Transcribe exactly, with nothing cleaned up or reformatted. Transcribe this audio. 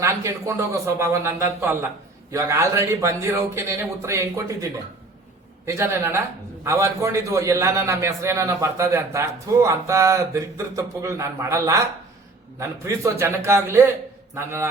ನಾನ್ ಕೆಣ್ಕೊಂಡು ಹೋಗೋ ಸ್ವಭಾವ ನಂದಂತೂ ಅಲ್ಲ. ಇವಾಗ ಆಲ್ರೆಡಿ ಬಂದಿರೋಕೆನೇನೆ ಉತ್ತರ ಹೆಂಗ್ ಕೊಟ್ಟಿದ್ದೀನಿ, ನಿಜನೇನಣ್ಣ? ಅವ ಅನ್ಕೊಂಡಿದ್ವು ಎಲ್ಲಾನ ನಮ್ಮ ಹೆಸರೇನ ಬರ್ತದೆ ಅಂತ. ಥೂ, ಅಂತ ದರಿದ್ರ ತಪ್ಪುಗಳು ನಾನು ಮಾಡಲ್ಲ. ನನ್ನ ಪ್ರೀತಿಸೋ ಜನಕ್ಕಾಗ್ಲಿ ನನ್ನ.